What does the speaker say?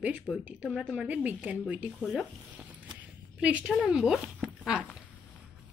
বইটি। তোমরা তোমাদের বিজ্ঞান বইটি খোলো, পৃষ্ঠা নম্বর 8।